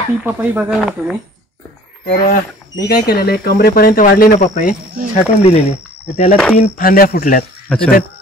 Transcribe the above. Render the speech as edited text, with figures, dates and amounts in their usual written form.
ती पपई बघाल ना तुम्ही, तर मी काय केलेलं आहे, कमरेपर्यंत वाढली ना पपई, छाटून दिलेली, तर त्याला तीन फांद्या फुटल्यात. तर त्या